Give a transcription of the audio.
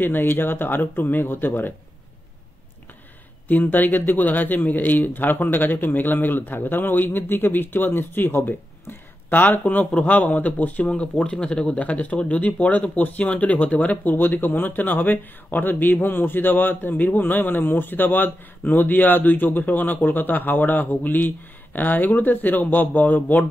না এই জায়গাতে আরও একটু মেঘ হতে পারে। 3 তারিখের দিকেও দেখা যাচ্ছে এই ঝাড়খণ্ডের কাছে একটু মেঘলা মেঘলা থাকবে, তার মানে ওই দিকে বৃষ্টিপাত নিশ্চয়ই হবে। তার কোনো প্রভাব আমাদের পশ্চিমবঙ্গে পড়ছে কিনা সেটাকে দেখার চেষ্টা করব। যদি পড়ে তো পশ্চিমাঞ্চলে হতে পারে, পূর্ব দিকে মনে হচ্ছে না হবে। অর্থাৎ বীরভূম, মুর্শিদাবাদ, বীরভূম নয় মানে মুর্শিদাবাদ, নদিয়া, 2 24 পরগনা, কলকাতা, হাওড়া, হুগলি, এগুলোতে সেরকম।